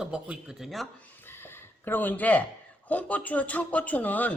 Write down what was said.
먹고 있거든요. 그리고 이제 홍고추, 청고추는.